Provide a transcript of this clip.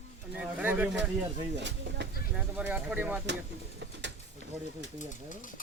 અને ઘરે બેઠા તૈયાર થઈ જાય. અને તમારે અઠવાડિયામાં તૈયાર થઈ જાય. અઠવાડિયા પછી તૈયાર થાય.